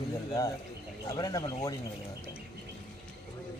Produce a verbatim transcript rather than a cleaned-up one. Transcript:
அப்புறம் என்ன பண்ண ஓடி?